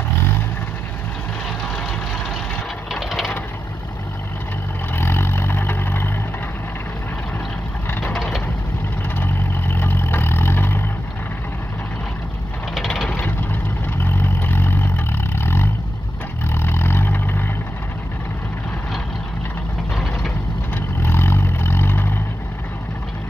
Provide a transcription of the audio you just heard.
(no speech)